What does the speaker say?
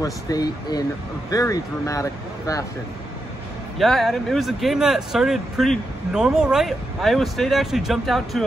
State in very dramatic fashion. Yeah, Adam, it was a game that started pretty normal, right? Iowa State actually jumped out to